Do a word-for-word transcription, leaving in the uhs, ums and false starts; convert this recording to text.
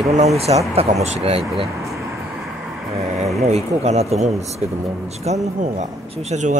いろんなお店あったかもしれないんでね、えー、もう行こうかなと思うんですけども、時間の方が、駐車場が